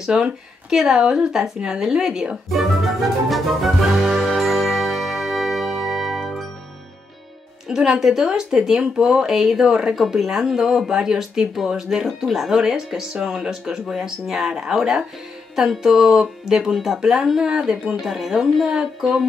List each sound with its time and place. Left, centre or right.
0.0 s a woman's voice: centre
2.5 s music: centre
7.6 s speech: centre
17.9 s speech: centre